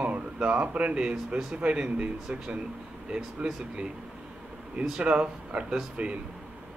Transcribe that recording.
The operand is specified in the instruction explicitly instead of address field.